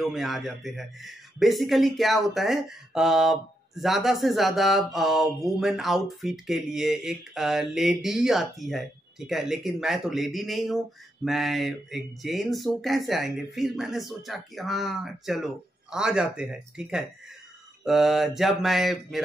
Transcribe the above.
में आ जाते हैं। बेसिकली क्या होता है, ज़्यादा से ज़्यादा वुमेन आउटफिट के लिए एक लेडी आती है, ठीक है, लेकिन मैं तो लेडी नहीं हूँ, मैं एक जेंट्स हूँ, कैसे आएंगे। फिर मैंने सोचा कि हाँ चलो आ जाते हैं, ठीक है। जब मैं मेरा